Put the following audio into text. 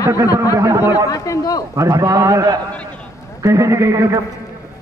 और इस बार कहीं न कहीं।